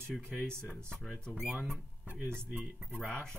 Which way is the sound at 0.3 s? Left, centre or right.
Centre.